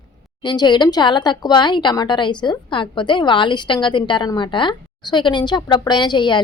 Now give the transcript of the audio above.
నేను చేయడం చాలా తక్కువ ఈ టమాటా రైస్, కాకపోతే వాళ్ళు ఇష్టంగా తింటారనమాట. సో ఇక్కడ నుంచి అప్పుడప్పుడైనా చేయాలి.